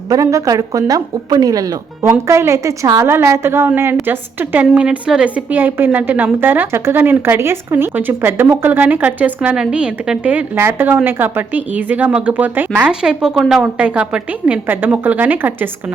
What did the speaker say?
శుభ్రంగా కడుక్కుందాం ఉప్పు నీళ్ళల్లో. వంకాయలు అయితే చాలా లేతగా ఉన్నాయండి. జస్ట్ 10 minutes లో రెసిపీ అయిపోయిందంటే నమ్ముతారా? చక్కగా నేను కడిగేసుకుని కొంచెం పెద్ద ముక్కలుగానే కట్ చేసుకున్నానండి. ఎందుకంటే లేతగా ఉన్నాయి కాబట్టి ఈజీగా మగ్గిపోతాయి, మ్యాష్ అయిపోకుండా ఉంటాయి కాబట్టి నేను పెద్ద ముక్కలుగానే కట్ చేసుకున్నాను.